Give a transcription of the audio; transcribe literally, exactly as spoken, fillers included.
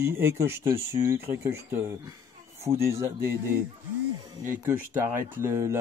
Et que je te sucre, et que je te fous des, des, des et que je t'arrête le, la